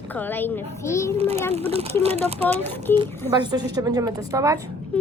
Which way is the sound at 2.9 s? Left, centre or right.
Centre.